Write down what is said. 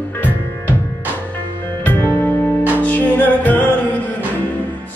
지나간 이들이.